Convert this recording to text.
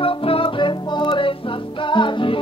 Otra vez por esas calles.